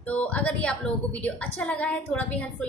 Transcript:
तो अगर ये आप लोगों को वीडियो अच्छा लगा है, थोड़ा भी हेल्पफुल।